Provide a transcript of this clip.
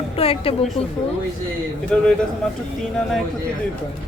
ছোট্ট একটা বকুল ফুল। এটার রেট আছে মাত্র 3 আনা 1 রতি 2 পয়েন্ট।